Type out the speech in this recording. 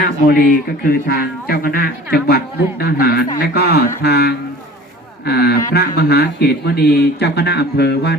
โมลีก็คือทางเจ้าคณะจังหวัดมุกดาหาร และก็ทาง พระมหาเกตมณีเจ้าคณะอำเภอว่า